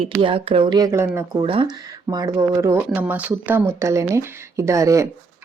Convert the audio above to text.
ರೀತಿಯ ಕ್ರೌರ್ಯಗಳನ್ನು ಕೂಡ ಮಾಡುವವರು ನಮ್ಮ ಸುತ್ತಮುತ್ತಲೇ ಇದ್ದಾರೆ.